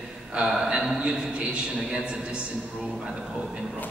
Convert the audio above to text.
and unification against a distant rule by the Pope in Rome.